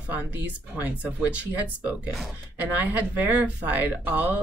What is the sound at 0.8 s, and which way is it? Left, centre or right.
Speech, centre.